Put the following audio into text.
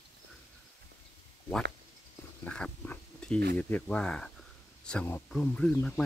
วัด นะครับ ที่เรียกว่า สงบร่มรื่นมากๆ